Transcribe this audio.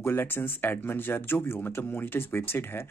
Google AdSense, ad manager जो भी हो, मतलब मोनिटाइज वेबसाइट है।